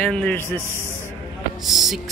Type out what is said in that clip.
And there's this Sikh.